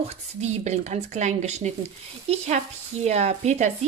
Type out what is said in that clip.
Zwiebeln ganz klein geschnitten. Ich habe hier Petersilie.